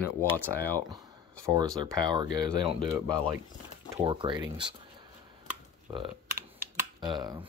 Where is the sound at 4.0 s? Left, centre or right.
Centre.